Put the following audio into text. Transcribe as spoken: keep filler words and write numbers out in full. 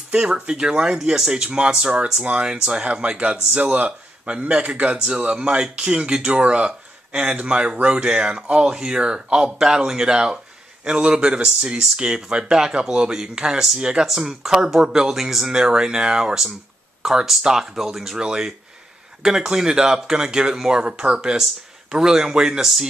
Favorite figure line, the S H MonsterArts line. So I have my Godzilla, my Mecha Godzilla, my King Ghidorah, and my Rodan all here, all battling it out in a little bit of a cityscape. If I back up a little bit, you can kind of see I got some cardboard buildings in there right now, or some cardstock buildings, really. I'm gonna clean it up, gonna give it more of a purpose, but really I'm waiting to see